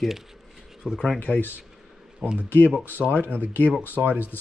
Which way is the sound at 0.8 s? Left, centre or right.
Left.